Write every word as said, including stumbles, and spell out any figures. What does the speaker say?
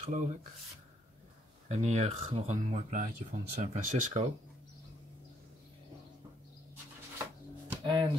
Geloof ik. En hier nog een mooi plaatje van San Francisco. En